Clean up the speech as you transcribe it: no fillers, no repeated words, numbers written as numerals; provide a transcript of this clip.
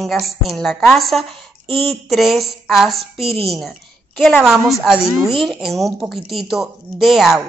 En la casa y 3 aspirinas, que la vamos a diluir en un poquitito de agua.